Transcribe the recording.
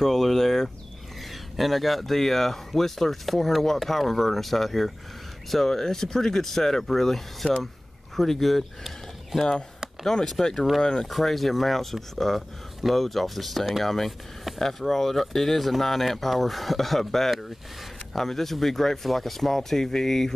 Controller there, and I got the Whistler 400 watt power inverter inside here. So it's a pretty good setup, really. So pretty good. Now, don't expect to run crazy amounts of loads off this thing. I mean, after all, it is a 9 amp hour battery. I mean, this would be great for like a small TV,